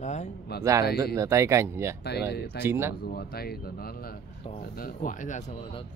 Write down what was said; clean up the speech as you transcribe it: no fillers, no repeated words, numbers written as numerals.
Đấy. Mà ra đến tận tay cảnh nhỉ. Tay chín lắm. Rùa tay của nó là nó quãi ra xong rồi nó.